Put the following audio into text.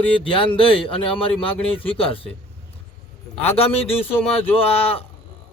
ધ્યાન દઈ અને અમારી માગણી સ્વીકારશે. આગામી દિવસોમાં જો આ